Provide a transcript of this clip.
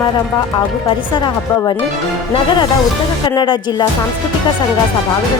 ಸಮಾರಂಭ ಹಾಗೂ ಪರಿಸರ ಹಬ್ಬವನ್ನು ನಗರದ ಉತ್ತರ ಕನ್ನಡ ಜಿಲ್ಲಾ ಸಾಂಸ್ಕೃತಿಕ ಸಂಘ ಸಭಾಂಗಣ.